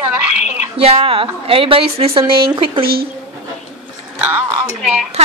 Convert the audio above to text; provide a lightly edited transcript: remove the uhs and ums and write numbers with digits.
Yeah, everybody's listening quickly. Oh, okay.